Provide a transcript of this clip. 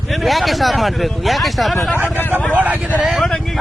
ಯಾಕೆ ಸ್ಟಾಪ್ ಮಾಡಬೇಕು? ಯಾಕೆ ಸ್ಟಾಪ್ ಮಾಡಬೇಕು? ರೋಡ್ ಆಗಿದ್ದಾರೆ.